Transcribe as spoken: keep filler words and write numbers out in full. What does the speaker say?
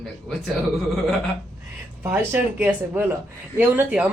ભાષણ કે છે, બોલો. એવું નથી.